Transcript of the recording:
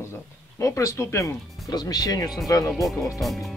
Назад. Ну, приступим к размещению центрального блока в автомобиле.